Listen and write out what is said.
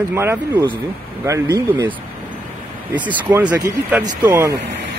Maravilhoso, viu? Lugar lindo mesmo. Esses cones aqui que tá destoando.